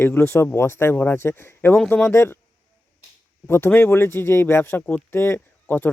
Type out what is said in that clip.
এগুলো সব বস্তায় ভরা আছে। এবং তোমাদের প্রথমেই বলেছি যে এই ব্যবসা করতে কত।